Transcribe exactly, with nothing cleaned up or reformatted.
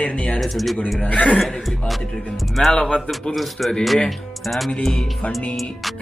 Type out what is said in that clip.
இருந்து யாரோ சொல்லி கொடுக்குறாரு, அது இப்படி பார்த்துட்டு இருக்கேன். மேல பார்த்து புது story. Family funny.